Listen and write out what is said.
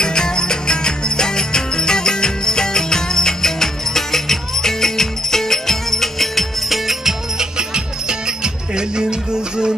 Elin kızı.